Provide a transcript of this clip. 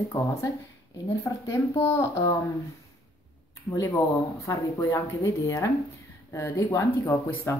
Cose. E nel frattempo volevo farvi poi anche vedere dei guanti che ho acquistato.